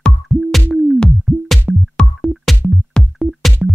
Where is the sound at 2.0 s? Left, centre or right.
Centre.